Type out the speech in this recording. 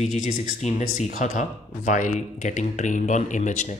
VGG16 ने सीखा था while getting trained on ImageNet.